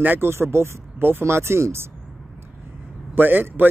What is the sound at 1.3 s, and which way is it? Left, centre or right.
Speech, right.